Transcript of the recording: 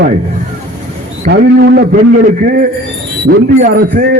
தகுதியுள்ள பெண்களுக்கு ஒன்றிய அரசு.